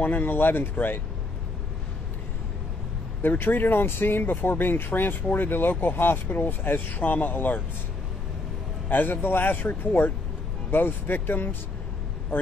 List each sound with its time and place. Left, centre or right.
0.0 s speech: left
3.2 s a man's voice: left
8.8 s a man's voice: left